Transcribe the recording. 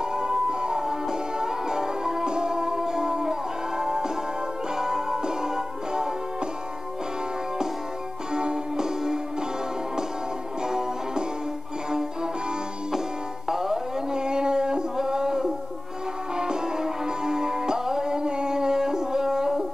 All you need is love. All you need is love.